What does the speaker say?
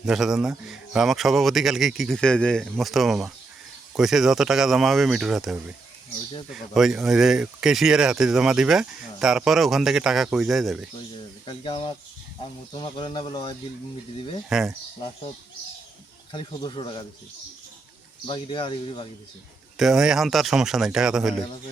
10,000 না? আমাকে সভাপতি কালকে কি কইছে যে মোস্তফা মামা কইছে যত টাকা জমা হবে মিঠুর হাতে হবে। ওইটাই তো কথা। ওই যে কেশিয়ারের হাতে জমা দিবে, তারপরে ওখান থেকে টাকা কই যায় যাবে। ওই যে কালকে আমার আর তোমার করে না বলে ওই বিল মিটিয়ে দিবে। হ্যাঁ। লাস্টত খালি 1700 টাকা দিছে, বাকি টাকা আড়ি করে বাকি দিছে। তো এখন তার সমস্যা নাই, টাকা তো হইলই।